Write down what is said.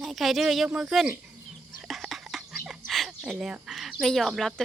ไหนใครดื้อยกมือขึ้น ไปแล้ว ไม่ยอมรับตัว